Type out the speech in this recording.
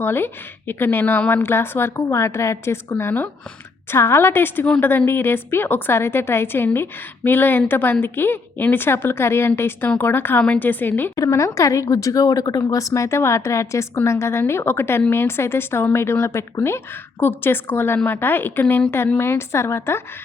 ఇక్కడ నేను 1 గ్లాస్ వరకు వాటర్ యాడ్ చేసుకున్నాను. చాలా టేస్టీగా ఉంటుందండి ఈ రెసిపీ. ఒకసారి అయితే ట్రై చేయండి. మీలో ఎంతమందికి ఎండు చేపల కర్రీ అంటే ఇష్టం కూడా కామెంట్ చేసేయండి. ఇక్కడ మనం కర్రీ గుజ్జుగా ఉడకటం కోసం అయితే వాటర్ యాడ్ చేసుకున్నాం కదండి. ఒక 10 మినిట్స్ అయితే స్టవ్ మీడియంలో పెట్టుకుని కుక్ చేసుకోవాలన్నమాట. ఇక్కడ నేను 10 మినిట్స్ తర్వాత